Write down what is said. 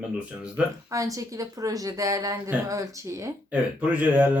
Dosyanızda. Aynı şekilde proje değerlendirme ölçeği. Evet, proje değerlendirme.